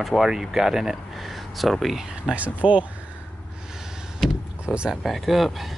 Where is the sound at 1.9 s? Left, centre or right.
Centre.